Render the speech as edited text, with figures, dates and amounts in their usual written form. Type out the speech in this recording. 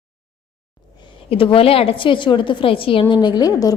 ഇതുപോലെ അടച്ചു വെച്ച് കൊടുത്ത് ഫ്രൈ ചെയ്യണമെന്നുണ്ടെങ്കിൽ ഇതൊരു